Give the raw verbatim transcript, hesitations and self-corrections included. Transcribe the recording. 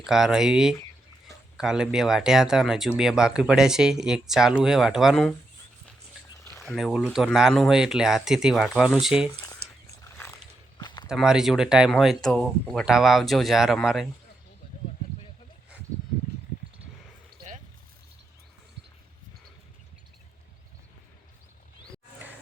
Car રહી. કાલે બે વાઢ્યા હતા અને હજુ બે બાકી પડ્યા છે. એક ચાલુ છે વાઢવાનું અને ઓલું તો નાનું હોય એટલે હાથેથી વાઢવાનું છે. તમારી જોડે ટાઈમ હોય તો વઢાવા આવજો જાર અમારે.